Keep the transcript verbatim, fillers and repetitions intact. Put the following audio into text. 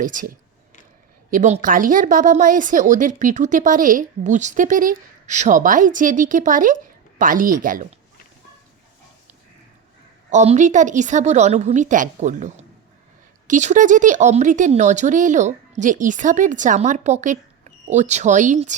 পড়েছে এবং কালিয়ার বাবা মা এসে ওদের পিটুতে পারে বুঝতে পেরে সবাই যেদিকে পারে পালিয়ে গেল। অমৃত আর ইসাবও রণভূমি ত্যাগ করল। কিছুটা যেতেই অমৃতের নজরে এলো যে ইসাবের জামার পকেট ও ছয় ইঞ্চি।